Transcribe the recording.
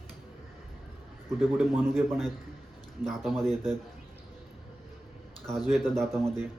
कुठे कुठे मनुके पण आहेत दातामध्ये येतात, काजू येतात दातामध्ये.